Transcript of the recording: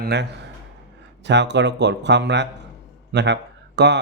นะ ชาวกรกฎความรัก นะครับ ก็